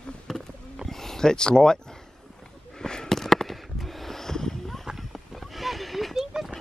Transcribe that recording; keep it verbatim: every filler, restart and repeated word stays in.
That's light.